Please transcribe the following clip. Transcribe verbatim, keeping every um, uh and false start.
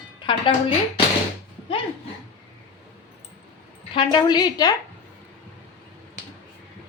ঠান্ডা হলে, হ্যাঁ, ঠান্ডা হলে এটা।